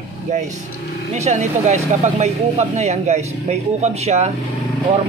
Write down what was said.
Guys, minsan ito guys, kapag may ukab na yan guys, may ukab siya or